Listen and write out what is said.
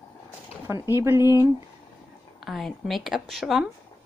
Von Ebelin ein Make-up-Schwamm.